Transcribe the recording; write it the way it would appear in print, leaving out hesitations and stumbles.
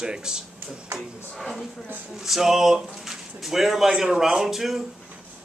6. So where am I going to round to?